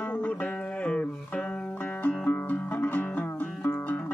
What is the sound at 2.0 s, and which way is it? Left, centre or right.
Music, left.